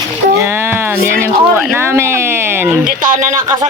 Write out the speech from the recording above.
Yan yung kuha namin. Hindi tayo na nakasal.